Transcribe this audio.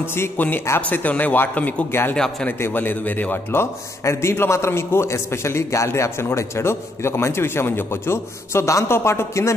కొన్ని యాప్స్ అయితే ఉన్నాయి, వాటిలో మీకు గ్యాలరీ ఆప్షన్ అయితే ఇవ్వలేదు వేరే వాటిలో. అండ్ దీంట్లో మాత్రం మీకు especially gallery option కూడా ఇచ్చాడు. ఇది ఒక మంచి విషయం అని చెప్పొచ్చు. సో దాంతో పాటు కింద